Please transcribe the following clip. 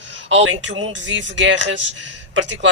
Em que o mundo vive guerras particularmente.